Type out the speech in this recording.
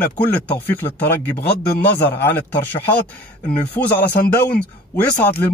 كل التوفيق للترجي بغض النظر عن الترشيحات انه يفوز على صن داونز ويصعد.